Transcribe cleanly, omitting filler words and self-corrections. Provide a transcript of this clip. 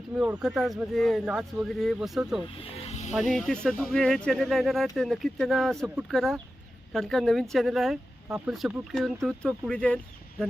तुम्ही ओळखताच, म्हणजे नाच वगैरे हे बसवतो आणि इथे सदुक हे चॅनल येणार आहे, तर नक्कीच त्यांना सपोर्ट करा, कारण का नवीन चॅनल आहे. आपण सपोर्ट करून तो तो पुढे जाईल. धन्यवाद.